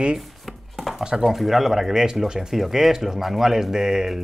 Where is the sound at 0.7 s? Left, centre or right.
Centre.